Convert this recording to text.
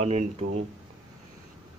Into.